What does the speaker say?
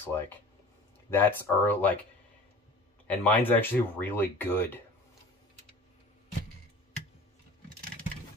Like, that's early, like, and mine's actually really good.